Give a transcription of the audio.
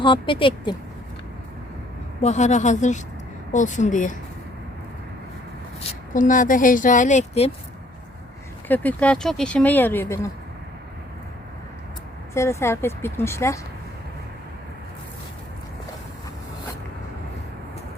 Muhabbet ektim. Bahara hazır olsun diye. Bunlar da hecrali ektim. Köpükler çok işime yarıyor benim. Sere serpet bitmişler.